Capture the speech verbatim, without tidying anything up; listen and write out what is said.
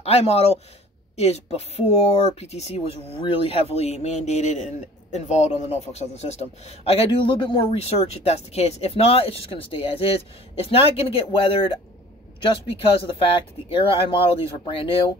I model is before P T C was really heavily mandated and involved on the Norfolk Southern system. I gotta do a little bit more research if that's the case. If not, it's just gonna stay as is. It's not gonna get weathered just because of the fact that the era I modeled these were brand new.